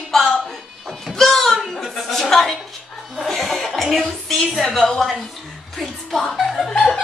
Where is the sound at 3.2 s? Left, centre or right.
Centre.